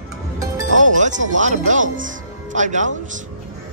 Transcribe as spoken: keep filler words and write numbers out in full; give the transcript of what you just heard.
Oh, that's a lot of belts. Five dollars?